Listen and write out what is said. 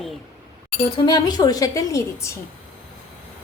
প্রথমে আমি সরিষার তেল দিয়ে দিচ্ছি।